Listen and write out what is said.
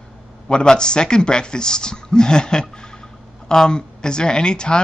What about second breakfast? Is there any time